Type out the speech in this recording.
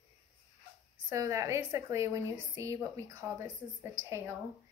So that basically, when you see what we call this is the tail.